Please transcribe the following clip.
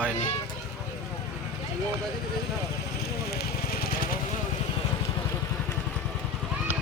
হয়নি।